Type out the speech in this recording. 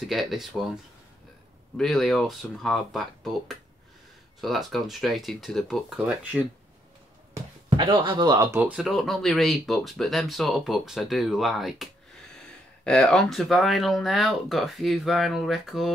To get this one. Really awesome hardback book. So that's gone straight into the book collection. I don't have a lot of books. I don't normally read books, but them sort of books I do like. On to vinyl now. Got a few vinyl records.